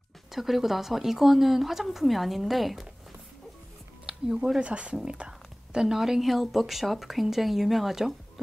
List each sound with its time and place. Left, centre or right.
0.3 s speech: centre
4.0 s speech: centre
5.0 s whispering: right
5.8 s a woman's voice: centre